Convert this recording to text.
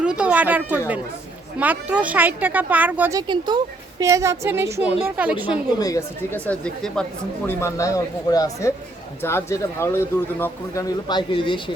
দ্রুত অর্ডার করবেন। মাত্র 60 টাকা পার গজে কিন্তু পেয়ে যাচ্ছেন এই সুন্দর কালেকশনগুলো। কমে গেছে, ঠিক আছে? দেখতে পারতেছেন পরিমাণ নাই, অল্প করে আছে। যার যেটা ভালো লাগে দ্রুত নক করুন, কারণ এগুলো পাইকারি দিয়ে।